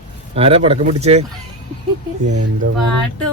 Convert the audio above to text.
ആരാ പടക്കം പൊട്ടിച്ചേ? എന്താ? പാട്ട്.